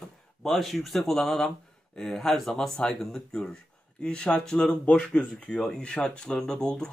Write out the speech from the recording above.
Bağışı yüksek olan adam her zaman saygınlık görür. İnşaatçıların boş gözüküyor. İnşaatçılarını da doldur.